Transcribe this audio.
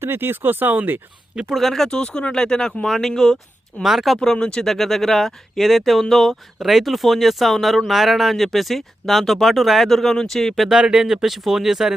తీసుకొస్తూ ఉంది. ఇప్పుడు కనుక చూసుకున్నట్లయితే నాకు మార్నింగ్ మార్కాపురం నుంచి దగ్గర దగ్గర ఏదైతే ఉందో రైతులు ఫోన్ చేస్తూ ఉన్నారు, నారాయణ అని చెప్పేసి. దాంతోపాటు రాయదుర్గం నుంచి పెద్దారెడ్డి అని చెప్పేసి ఫోన్ చేశారు.